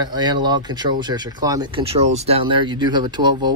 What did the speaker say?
Analog controls. There's your climate controls down there. You do have a 12-volt.